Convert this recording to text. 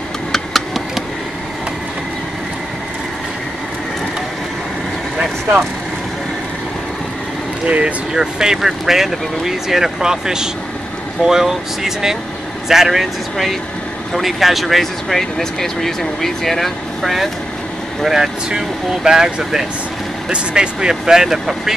Next up is your favorite brand of the Louisiana crawfish boil seasoning. Zatarain's is great. Tony Chachere's is great. In this case, we're using Louisiana brand. We're gonna add 2 whole bags of this. This is basically a blend of paprika.